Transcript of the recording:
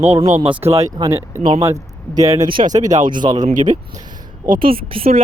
Ne olur ne olmaz Clay hani normal değerine düşerse bir daha ucuz alırım gibi. 30 küsür.